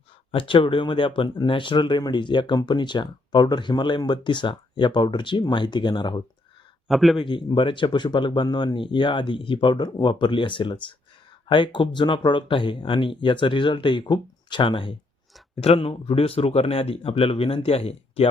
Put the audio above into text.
आजच्या व्हिडिओमध्ये आपण नॅचरल रेमेडीज या कंपनीच्या पावडर हिमालयन बत्तीसा या पावडरची माहिती घेणार आहोत. आपल्यापैकी बऱ्याचशा पशुपालक बांधवांनी याआधी ही पावडर वापरली असेलच. हा एक खूप जुना प्रॉडक्ट आहे आणि याचा रिझल्टही खूप छान आहे. मित्रांनो, व्हिडिओ सुरू करण्याआधी आपल्याला विनंती आहे की